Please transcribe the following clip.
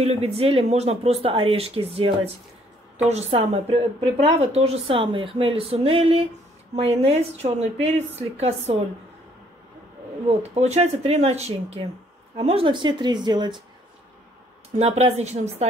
Любит зелень, можно просто орешки сделать. То же самое. Приправы то же самое. Хмели-сунели, майонез, черный перец, слегка соль. Вот, получается три начинки. А можно все три сделать на праздничном столе.